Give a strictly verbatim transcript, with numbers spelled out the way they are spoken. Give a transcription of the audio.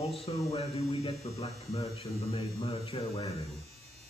Also, where do we get the black merch and the maid merch you're wearing?